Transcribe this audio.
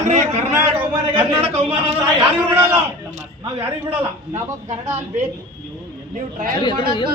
ಕರ್ನಾಟಕ ಅವಮಾನ ಆದ್ರೆ ಯಾರಿಗೂ ಬಿಡಲ್ಲ, ನಾವ್ ಯಾರಿಗೂ ಬಿಡಲ್ಲ. ನಮಗ್ ಕನ್ನಡ ಅಲ್ಲಿ ಬೇಕು. ನೀವು ಟ್ರಯಲ್.